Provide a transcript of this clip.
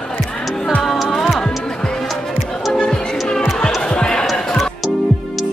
ต่อ